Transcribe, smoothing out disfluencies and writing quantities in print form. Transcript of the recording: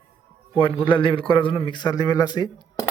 পয়েন্টগুলো লেভেল করার জন্য মিক্সার লেভেল আছে।